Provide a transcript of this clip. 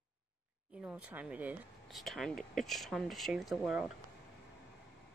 You know what time it is. It's time to save the world.